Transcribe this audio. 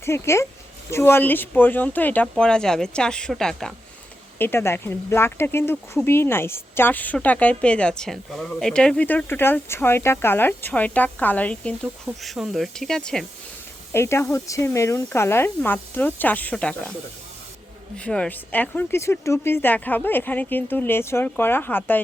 থেকে 44 পর্যন্ত এটা পরা যাবে, 400 টাকা। এটা দেখেন, ব্ল্যাকটা কিন্তু খুবই নাইস, 400 টাকায় পেয়ে যাচ্ছেন। এটার ভিতর টোটাল 6টা কালার, 6টা কালারই কিন্তু খুব সুন্দর, ঠিক আছে? এটা হচ্ছে মেরুন কালার, মাত্র 400 টাকা। ভিউয়ার্স, এখন কিছু টু পিস দেখাবো। এখানে কিন্তু লেচর করা, হাতায়।